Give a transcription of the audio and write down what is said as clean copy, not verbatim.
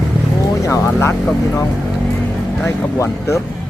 โอ้ ยาวอาลัดก็พี่น้อง ได้ขบวนเติบ